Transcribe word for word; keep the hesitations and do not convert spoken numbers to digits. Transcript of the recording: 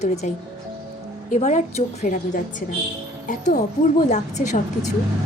ভেতরে যাই। এবার আর চোখ ফেরানো যাচ্ছে না, এত অপূর্ব লাগছে সব কিছু।